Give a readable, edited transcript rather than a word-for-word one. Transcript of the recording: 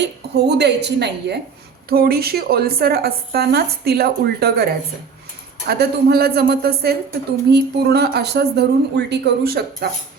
होऊ द्यायची नाही आहे, थोडीशी ओलसर असतानाच तिला उलटं करायचं. आता तुम्हाला जमत असेल तर तुम्ही पूर्ण असंच धरून उलटी करू शकता.